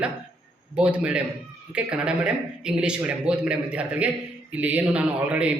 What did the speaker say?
Both medium, okay, Kannada medium, English medium, both medium ವಿದ್ಯಾರ್ಥಿಗಳಿಗೆ ಇಲ್ಲಿ ಏನು ನಾನು ಆಲ್ರೆಡಿ.